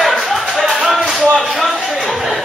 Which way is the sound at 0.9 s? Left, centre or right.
Centre.